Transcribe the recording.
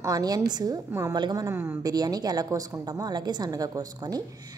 Onions మామూలుగా మనం బిర్యానీకి ఎలా కోసుకుంటామో అలాగే సన్నగా కోసుకొని.